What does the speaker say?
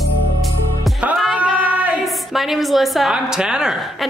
Hi guys! My name is Alyssa. I'm Tanner. And